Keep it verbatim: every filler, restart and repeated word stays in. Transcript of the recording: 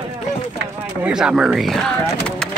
Here's our Maria.